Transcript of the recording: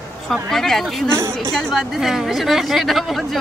সবকটা খুব সুন্দর। Special birthday celebration হচ্ছে সেটা বোঝো।